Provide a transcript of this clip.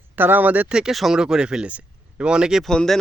তারা আমাদের থেকে সংগ্রহ করে ফেলেছে এবং অনেকেই ফোন দেন।